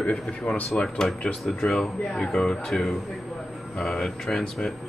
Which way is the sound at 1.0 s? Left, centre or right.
Centre.